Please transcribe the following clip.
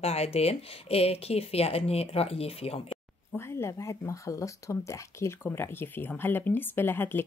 بعدين كيف يعني رأيي فيهم. وهلا بعد ما خلصتهم بدي احكي لكم رأيي فيهم. هلا بالنسبة لهذا.